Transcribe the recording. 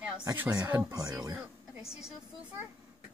Actually, I had pie earlier. Okay, see this little foofer?